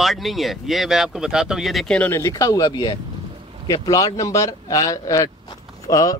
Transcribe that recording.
नहीं है, ये मैं आपको बताता हूँ। ये देखें, इन्होंने लिखा हुआ भी है कि प्लॉट नंबर।